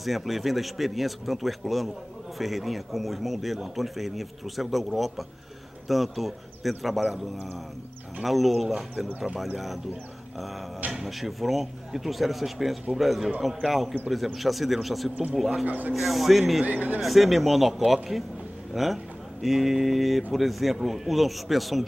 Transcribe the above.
Exemplo, ele vem da experiência que tanto o Herculano Ferreirinha como o irmão dele, o Antônio Ferreirinha, trouxeram da Europa, tanto tendo trabalhado na Lola, tendo trabalhado na Chevron, e trouxeram essa experiência para o Brasil. É um carro que, por exemplo, o chassi dele é um chassi tubular, semi-monocoque, né? E, por exemplo, usa uma suspensão